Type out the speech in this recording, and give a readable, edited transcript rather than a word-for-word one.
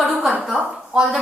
कडू करतं. All the.